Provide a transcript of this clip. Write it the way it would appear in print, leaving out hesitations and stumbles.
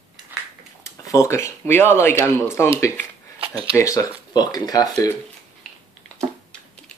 Fuck it. We all like animals, don't we? A bit of fucking cat food.